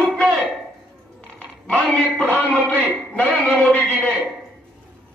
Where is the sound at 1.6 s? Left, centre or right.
Centre.